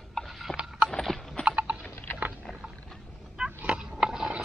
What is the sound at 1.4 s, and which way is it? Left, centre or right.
Typing, right.